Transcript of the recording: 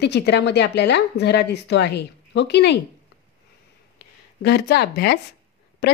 ते चित्रामध्ये आपल्याला झरा दिसतो आहे, हो की नाही? घरचा अभ्यास.